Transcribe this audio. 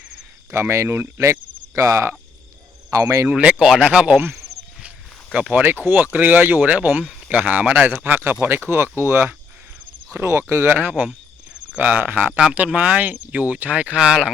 ก็เมนูเล็กก็ เอาเมนูเล็กก่อนนะครับผม ก็พอได้คั่วเกลืออยู่นะครับผม ก็หามาได้สักพักก็พอได้คั่วเกลือนะครับผม ก็หาตามต้นไม้อยู่ชายคาหลัง